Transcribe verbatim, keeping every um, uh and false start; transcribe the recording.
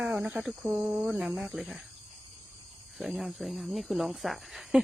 าวนะคะ ทุกคนงามมากเลยค่ะ สวยงามสวยงามนี่คือหนองสระ